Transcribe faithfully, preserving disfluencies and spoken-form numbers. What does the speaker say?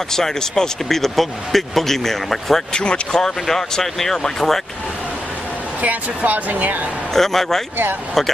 Dioxide is supposed to be the bo- big boogeyman, am I correct? Too much carbon dioxide in the air, am I correct? Cancer causing, yeah. Am I right? Yeah. Okay.